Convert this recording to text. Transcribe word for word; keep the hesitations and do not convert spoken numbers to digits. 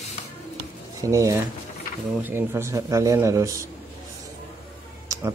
Sini ya, rumus inverse kalian harus.